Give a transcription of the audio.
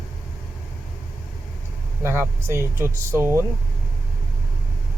นะครับ 4.0